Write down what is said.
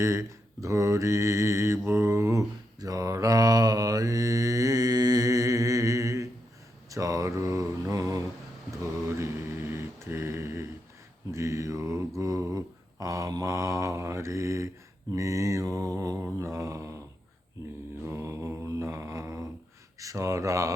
ধরিব জড়ায়ে, চরণ ধরিতে দিও গো আমারে, নিও না, নিও না সরা।